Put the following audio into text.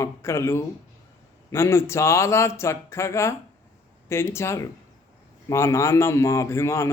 అక్కలు నన్ను చాలా చక్కగా పెంచారు. మా నాన్నమ్మ అభిమానం.